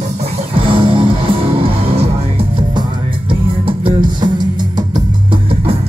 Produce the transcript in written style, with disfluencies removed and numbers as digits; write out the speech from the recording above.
Trying to find the in between.